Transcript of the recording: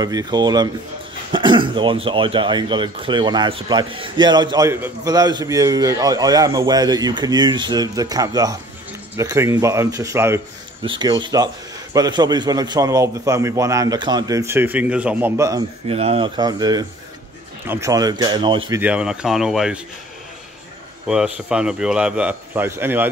You call them, the ones that I ain't got a clue on how to play. Yeah, for those of you, I am aware that you can use the cling button to slow the skill stop. But the trouble is when I'm trying to hold the phone with one hand, I can't do two fingers on one button. You know, I can't do. I'm trying to get a nice video and I can't always. Well, the phone will be all over that place. Anyway.